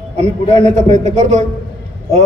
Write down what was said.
आम्ही पुढे आणण्याचा प्रयत्न करतोय.